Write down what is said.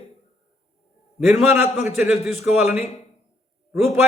నిర్మాణాత్మక చర్యలు తీసుకోవాలని, రూపాయి.